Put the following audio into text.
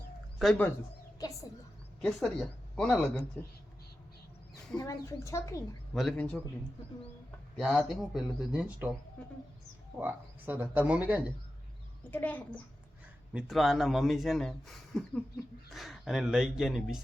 કઈ બાજુ? કેસરિયા. કેસરિયા. કોના લગ્ન છે? નવલપુર છોકરીના. વલીફીન છોકરી. ત્યાં તે શું પહેલું તો જીન્સ ટોપ. વાહ, સરસ. તાર મમ્મી ક્યાં છે? તો બે હતા. મિત્રો, આના મમ્મી છે ને અને લઈ ગયા ની.